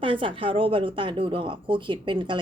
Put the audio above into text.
ตาลจากทาโร่บารุตาดูดวงแบบคู่คิดเป็นกัล